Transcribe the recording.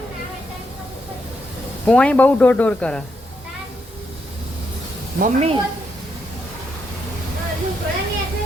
પોઈ બહુ ઢોર ઢોર કરે મમ્મી.